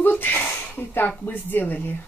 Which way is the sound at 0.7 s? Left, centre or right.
Left.